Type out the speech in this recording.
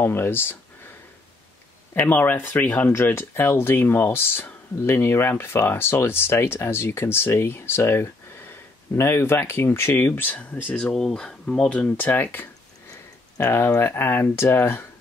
MRF 300 LDMOS linear amplifier, solid state, as you can see. So no vacuum tubes. This is all modern tech, and